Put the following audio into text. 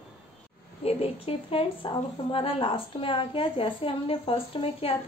ये देखिए फ्रेंड्स, अब हमारा लास्ट में आ गया। जैसे हमने फर्स्ट में किया था।